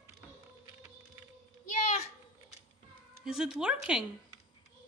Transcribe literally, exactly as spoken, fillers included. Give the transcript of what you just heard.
Yeah. Is it working?